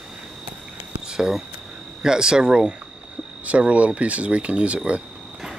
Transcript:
So, got several little pieces we can use it with.